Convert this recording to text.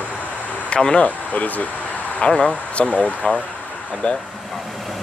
Coming up. What is it? I don't know. Some old car, I bet.